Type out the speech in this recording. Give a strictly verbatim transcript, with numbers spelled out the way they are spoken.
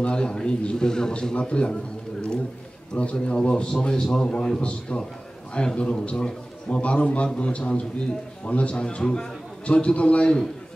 हुनाले हामी हिजो बेलुका बसेर मात्रै हामी फाइनल गरेको हौँ र चाहिँ अब समय छ, उहाँले प्रशस्त आयात गर्नुहुन्छ। म बारम्बार भन्न चाहन्छु कि भन्न चाहन्छु चलचित्रलाई।